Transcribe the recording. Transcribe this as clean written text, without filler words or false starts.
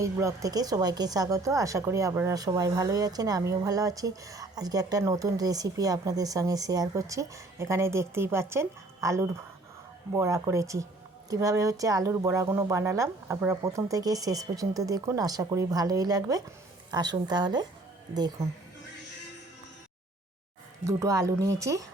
এই ব্লগ থেকে সবাইকে স্বাগত। আশা করি আপনারা সবাই ভালোই আছেন, আমিও ভালো আছি। আজকে একটা নতুন রেসিপি আপনাদের সঙ্গে শেয়ার করছি। এখানে দেখতেই পাচ্ছেন আলুর বড়া করেছি। কিভাবে হচ্ছে আলুর বড়াগুলো বানালাম আপনারা প্রথম থেকে শেষ পর্যন্ত দেখুন, আশা করি ভালোই লাগবে। আসুন তাহলে দেখুন। দুটো আলু নিয়েছি।